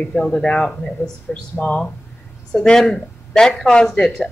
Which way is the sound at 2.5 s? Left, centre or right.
Centre.